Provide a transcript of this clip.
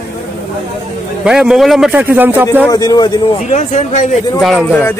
ভাইয়া, মোবাইল নাম্বারটা একটু জানতো আপনার। 0175। দাঁড়ান দাঁড়ান।